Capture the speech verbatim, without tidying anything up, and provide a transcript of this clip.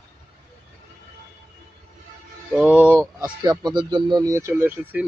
তো আজকে আপনাদের জন্য নিয়ে চলে এসেছি।